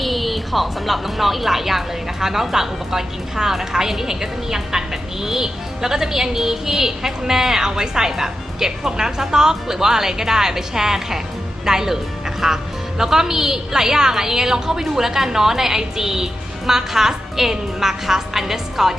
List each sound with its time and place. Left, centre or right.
0.0 s speech: centre